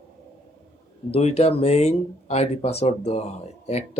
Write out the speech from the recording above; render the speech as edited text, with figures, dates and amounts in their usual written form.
দুইটা main ID password দেওয়া হয়, একটা।